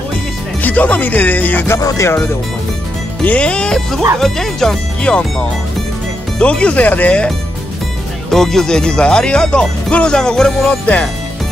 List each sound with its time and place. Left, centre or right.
0.6 s speech: left
1.8 s speech: left
3.3 s speech: centre
5.1 s speech: centre
6.3 s speech: centre
8.3 s speech: centre